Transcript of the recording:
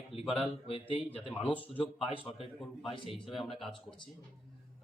Liberal ওয়েতেই যাতে মানুষ সুযোগ পায়, সরকারি প্রকল্প পায়, সেই হিসেবে আমরা কাজ করছি।